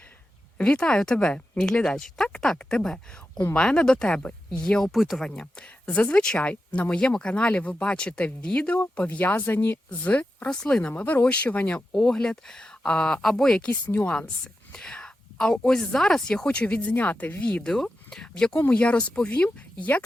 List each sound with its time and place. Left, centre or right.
0.6 s speech: centre
11.9 s speech: centre
13.7 s speech: left; by 18.5 s centre
18.7 s speech: centre